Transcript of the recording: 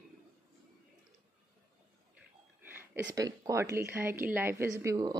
इस पे कोट लिखा है कि life is